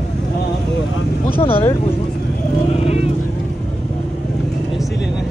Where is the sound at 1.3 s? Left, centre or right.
Left.